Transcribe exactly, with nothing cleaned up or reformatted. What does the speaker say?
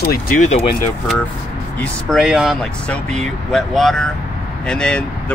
Do the window perf, you spray on like soapy wet water, and then the